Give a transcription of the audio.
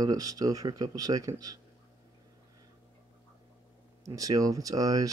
Hold it still for a couple seconds. You can see all of its eyes.